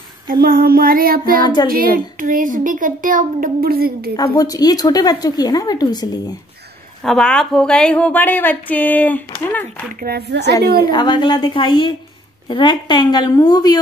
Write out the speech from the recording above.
हम हमारे यहाँ पे हाँ, जल्दी जल्दी। ट्रेस नहीं करते, हम नंबर लिख देते। अब वो ये छोटे बच्चों की है ना बेटू, इसलिए। अब आप हो गए हो बड़े बच्चे, है ना? सेकंड क्लास में आने वाला। चलिए अब अगला दिखाइए, रेक्टेंगल। मूव।